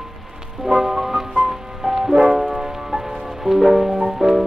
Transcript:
(no speech)